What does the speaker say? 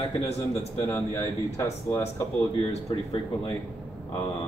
Mechanism that's been on the IB test the last couple of years pretty frequently.